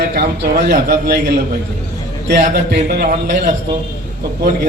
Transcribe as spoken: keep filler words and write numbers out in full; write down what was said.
काम चोराच्या हातात नाही गेलं पाहिजे. ते आता टेंडर ऑनलाईन असतो, तो कोण घेत.